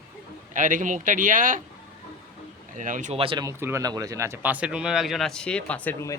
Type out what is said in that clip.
এবার দেখি মুখটা রিয়া। আচ্ছা, না, উনি চৌবাচ্চাটা মুখ তুলবেন না বলেছেন। আচ্ছা, পাশের রুমেও একজন আছে, পাশের রুমে।